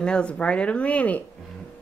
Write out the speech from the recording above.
That was right at a minute.